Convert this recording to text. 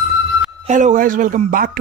Hello guys, welcome back.